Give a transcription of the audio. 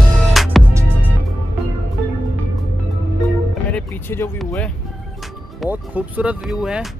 मेरे पीछे जो व्यू है बहुत खूबसूरत व्यू है।